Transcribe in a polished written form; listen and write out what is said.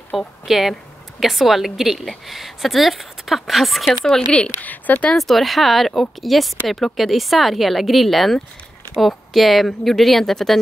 Och gasolgrill. Så att vi har fått pappas gasolgrill. Så att den står här och Jesper plockade isär hela grillen. Och gjorde rent den för att den